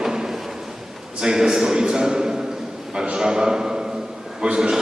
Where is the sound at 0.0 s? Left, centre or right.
Centre.